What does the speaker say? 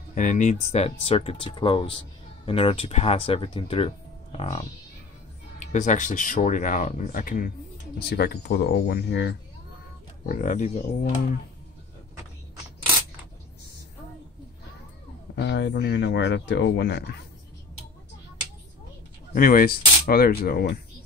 And it needs that circuit to close in order to pass everything through. This actually shorted out. I can let's see if I can pull the old one here. Where did I leave the old one? I don't even know where I left the old one at. Anyways, oh, there's the old one.